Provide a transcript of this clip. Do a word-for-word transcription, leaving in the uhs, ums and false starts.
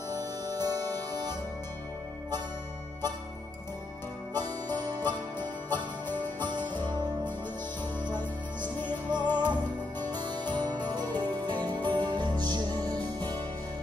But she frightens me more than religion.